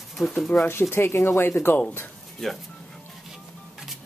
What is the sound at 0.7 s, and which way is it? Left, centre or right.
Speech, left.